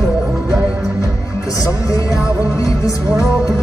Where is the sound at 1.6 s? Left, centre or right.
Left.